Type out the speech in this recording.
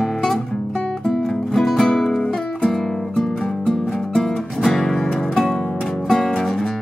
(no speech)